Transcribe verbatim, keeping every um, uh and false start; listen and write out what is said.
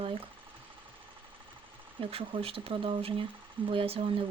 Лайк, якщо хочете продовження, бо я цього не.